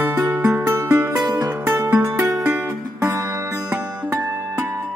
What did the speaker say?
(no speech)